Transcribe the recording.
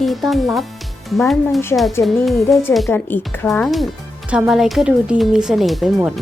ดีต้อนรับมันมังชาเจนนี่ได้เจอกันอีกครั้ง ทำอะไรก็ดูดีมีเสน่ห์ไปหมด